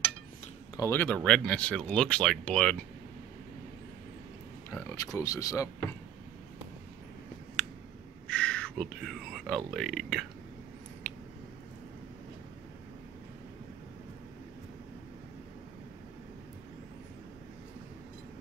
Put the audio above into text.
Oh, look at the redness. It looks like blood. All right, let's close this up. We'll do a leg.